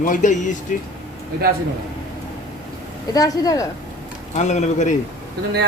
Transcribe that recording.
ময়দা, ইস্ট। এটা 80 টাকা। এটা 80 টাকা। আনলে কেন বেকারি?